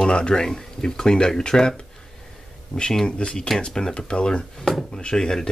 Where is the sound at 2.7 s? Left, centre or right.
Centre.